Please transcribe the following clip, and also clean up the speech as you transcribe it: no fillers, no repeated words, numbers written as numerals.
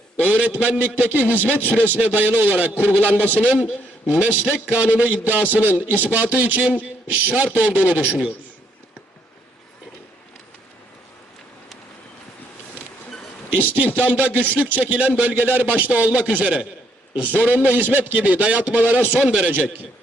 Öğretmenlikteki hizmet süresine dayalı olarak kurgulanmasının meslek kanunu iddiasının ispatı için şart olduğunu düşünüyoruz. İstihdamda güçlük çekilen bölgeler başta olmak üzere zorunlu hizmet gibi dayatmalara son verecek.